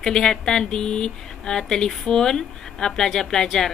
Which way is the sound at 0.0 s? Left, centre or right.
Centre.